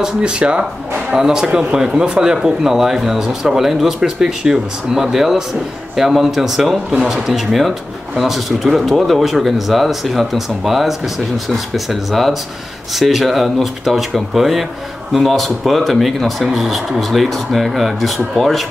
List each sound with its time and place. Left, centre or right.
0.0 s speech: centre